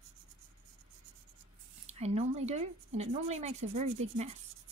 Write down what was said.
I normally do, and it normally makes a very big mess.